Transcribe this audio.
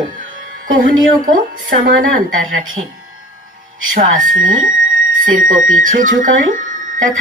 कोहनियों को समानांतर रखें। श्वास लें, सिर को पीछे झुकाएं तथा।